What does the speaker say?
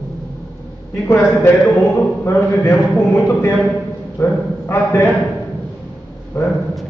E com essa ideia do mundo, nós vivemos por muito tempo, né, até, né,